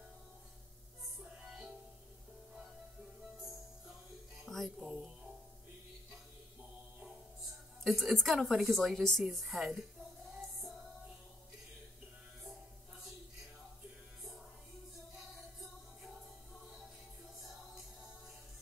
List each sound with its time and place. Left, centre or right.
4.5 s music: centre
7.8 s a woman's voice: centre